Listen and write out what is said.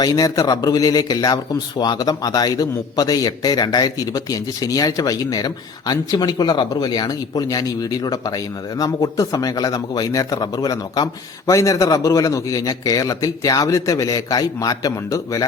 വൈകുന്നേരത്തെ റബ്ബർ വിലയിലേക്ക് എല്ലാവർക്കും സ്വാഗതം. അതായത് 30/8/2025 ശനിയാഴ്ച വൈകുന്നേരം 5 മണിക്കുള്ള റബ്ബർ വിലയാണ് ഇപ്പോൾ ഞാൻ ഈ വീഡിയോയിലൂടെ പറയുന്നത്. നമുക്ക് ഒട്ടും സമയം കളയാതെ നമുക്ക് വൈകുന്നേരത്തെ റബ്ബർ വില നോക്കാം. വൈകുന്നേരത്തെ റബ്ബർ വില നോക്കിക്കഴിഞ്ഞാൽ കേരളത്തിൽ രാവിലത്തെ വിലയേക്കായി മാറ്റമുണ്ട്. വില.